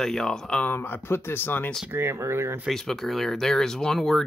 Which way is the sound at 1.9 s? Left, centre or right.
Right.